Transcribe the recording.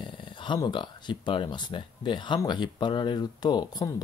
ハムが引っ張られますね。で、ハムが引っ張られると、今度